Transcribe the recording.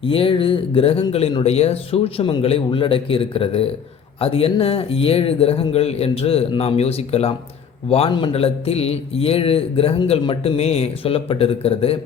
7 கிரகங்களினுடைய சூட்சுமங்களை உள்ளடக்கி இருக்கிறது. அது என்ன 7 கிரகங்கள் என்று நாம் யோசிக்கலாம். வான்மண்டலத்தில் 7 கிரகங்கள் மட்டுமே சொல்லப்பட்டிருக்கிறது.